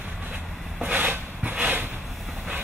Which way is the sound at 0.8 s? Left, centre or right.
Right.